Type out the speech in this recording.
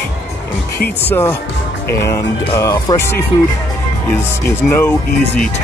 And pizza and fresh seafood is no easy